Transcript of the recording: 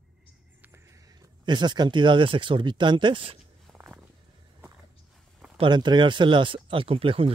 Esas cantidades exorbitantes para entregárselas al complejo.